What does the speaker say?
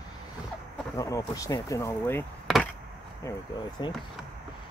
I don't know if we're snapped in all the way. There we go, I think.